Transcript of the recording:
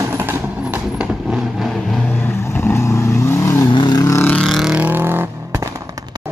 (no speech)